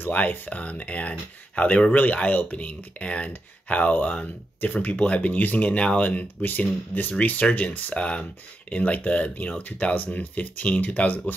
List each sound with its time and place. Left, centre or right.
0.1 s speech: left